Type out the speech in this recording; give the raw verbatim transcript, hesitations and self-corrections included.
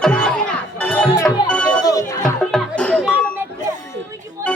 மேல நெக்க, தூக்கி போட்டு.